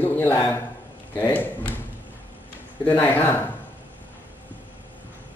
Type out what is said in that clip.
Dụ như là cái từ này ha.